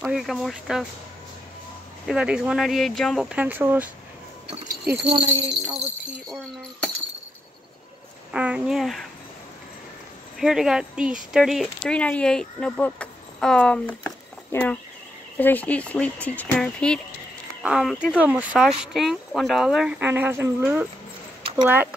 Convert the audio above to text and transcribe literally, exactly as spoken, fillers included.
Oh, here got more stuff. They got these one ninety-eight jumbo pencils, these one ninety-eight novelty ornaments, and yeah. Here they got these thirty three ninety-eight notebook. Um, you know, it says eat, sleep, teach, and repeat. Um, this little massage thing, one dollar, and it has some blue, black,